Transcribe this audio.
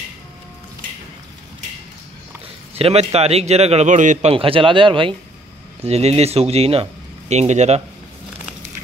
श्रीराम भाई, तारीख जरा गड़बड़ हुई, पंखा चला दे यार भाई, तो जल्दी जल्दी सूख जाई ना इंक जरा।